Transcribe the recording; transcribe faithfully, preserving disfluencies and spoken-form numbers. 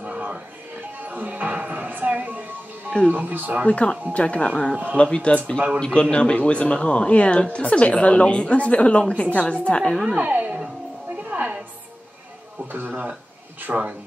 My heart. Sorry. Ooh, Don't be sorry. We can't joke about that. I love you, Dad, but you, you're gone now, but you're always in my heart. Don't Yeah, that's a bit of a long. That's a bit of a long thing to have as a tattoo, isn't it? Look at us. Well, because they're not trying.